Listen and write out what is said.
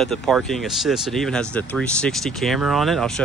The parking assist, it even has the 360 camera on it. I'll show